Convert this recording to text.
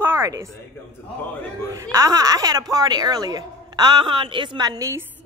Parties. They ain't coming to the party, but I had a party earlier. It's my niece.